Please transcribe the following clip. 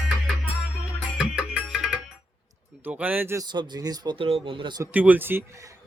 দোকানের যে সব জিনিসপত্র বন্ধুরা, সত্যি বলছি।